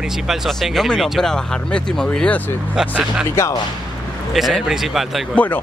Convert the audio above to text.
Principal sostén. Si no me nombrabas Armesto Inmobiliaria, se complicaba. Ese es el principal, tal cual. Bueno.